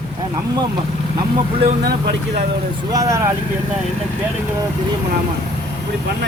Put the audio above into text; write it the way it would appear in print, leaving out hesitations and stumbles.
நம்ம பிள்ளைங்க தானே படிக்குது, அதோட சுகாதார அழிவு என்ன என்ன கேடுங்கிறத தெரியுமா? நாம இப்படி பண்ண.